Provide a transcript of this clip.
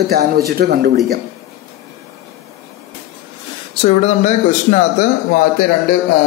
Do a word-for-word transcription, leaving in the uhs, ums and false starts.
Tan വെച്ചിട്ട് കണ്ടുപിടിക്കാം. So ഇവിടെ നമ്മുടെ ക്വസ്റ്റിനകത്ത് ആദ്യത്തെ രണ്ട്.